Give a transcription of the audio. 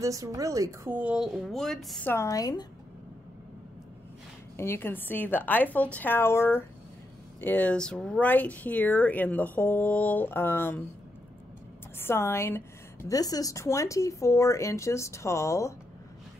This really cool wood sign, and you can see the Eiffel Tower is right here in the whole sign. This is 24 inches tall.